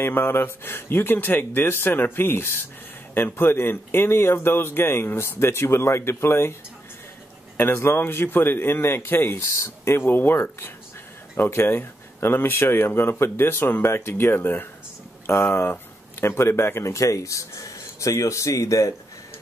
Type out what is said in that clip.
Out of. You can take this center piece and put in any of those games that you would like to play, and as long as you put it in that case, it will work. Okay, now let me show you. I'm going to put this one back together and put it back in the case, so you'll see that.